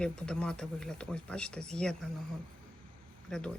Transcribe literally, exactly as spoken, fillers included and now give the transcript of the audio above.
Буде мати вигляд, ось бачите, з'єднаного ряду.